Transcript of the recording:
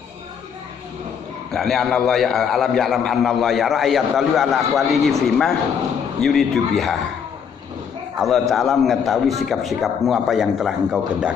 Nah, ini anallah ya, alam ya'lam anallah yara ayat talu ala aqwalihi fima yuridu biha. Allah Ta'ala mengetahui sikap-sikapmu, apa yang telah engkau kehendaki.